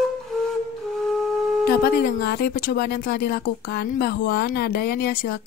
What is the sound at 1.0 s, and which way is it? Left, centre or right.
Music, centre.